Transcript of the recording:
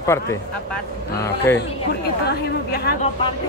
Aparte. Aparte. Ah, ok. Porque todas hemos viajado aparte.